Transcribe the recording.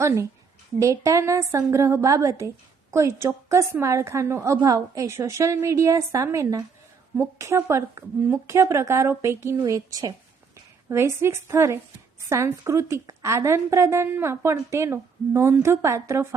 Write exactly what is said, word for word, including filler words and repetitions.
અને ડેટાના સંગ્રહ બાબતે કોઈ ચોક્કસ માળખાનો અભાવ એ સોશિયલ મીડિયા સામેના મુખ્ય મુખ્ય પડકારો પૈકીનું એક છે. વૈશ્વિક સ્તરે સાંસ્કૃતિક આદાનપ્રદાનમાં પણ તેનો નોંધપાત્ર.